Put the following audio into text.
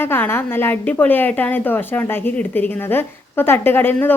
കാണാം, നല്ല അടിപൊളിയായിട്ടാണ് ഈ ദോശ ഉണ്ടാക്കി എടുത്തിരിക്കുന്നത്. അപ്പോൾ തട്ടുകടയിൽ നിന്ന്.